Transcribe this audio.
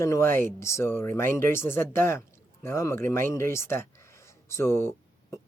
Nationwide. So reminders na sad ta, no? Mag-reminders ta. So.